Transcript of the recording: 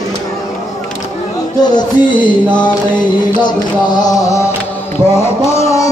तेरा सीना नहीं लभदा बाबा।